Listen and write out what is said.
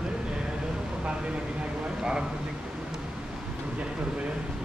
Yun eh, I don't know kung paano nila ginagawa yun. Parang projector. Projector ba yun?